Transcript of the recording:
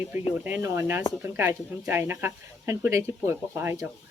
ประโยชน์แน่นอนนะ สุขทั้งกายสุขทั้งใจนะคะ ท่านผู้ใดที่ป่วยก็ขอให้จาก